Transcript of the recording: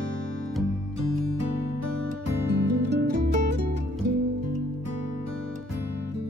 (no speech)